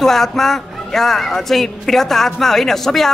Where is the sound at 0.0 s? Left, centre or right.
Centre.